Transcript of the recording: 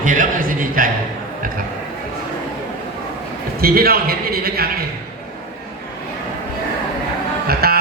เห็นแล้วก็จะดีใจนะครับ ที่พี่น้องเห็นที่นี่เป็นอย่างนี้ กระตา